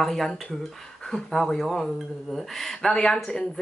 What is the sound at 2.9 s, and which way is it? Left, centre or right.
Speech, centre.